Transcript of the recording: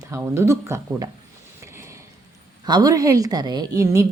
ಒಂದು ದುಃಖ ಕೂಡ. ಅವರು ಹೇಳ್ತಾರೆ, ಈ.